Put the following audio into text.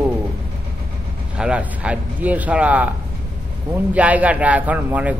সারা সাজিয়ে সারা কোন জায়গাটা এখন মনে।